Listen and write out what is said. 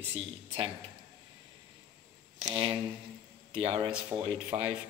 See temp. And the RS485